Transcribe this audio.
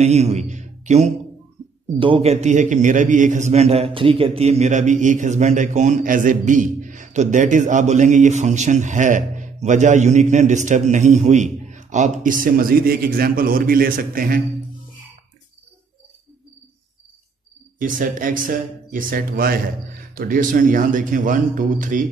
नहीं हुई। क्यों? 2 कहती है कि मेरा भी एक हस्बैंड है, 3 कहती है मेरा भी एक हस्बैंड है, कौन? As a B. तो that is आप बोलेंगे ये फंक्शन है, वजह यूनिकनेस डिस्टर्ब नहीं हुई। आप इससे मजीद एक एग्जाम्पल और भी ले सकते हैं। ये सेट एक्स है, ये सेट वाई है। तो डियर स्टूडेंट यहाँ देखें 1 2 3।